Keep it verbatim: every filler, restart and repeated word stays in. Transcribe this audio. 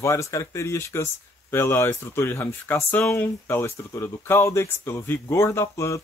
Várias características, pela estrutura de ramificação, pela estrutura do caudex, pelo vigor da planta.